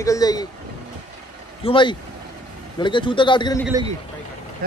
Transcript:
निकल जाएगी। क्यों भाई, लड़के चूते काट के निकलेगी?